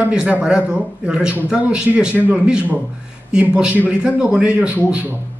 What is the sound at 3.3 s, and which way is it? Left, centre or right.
A man's voice, centre.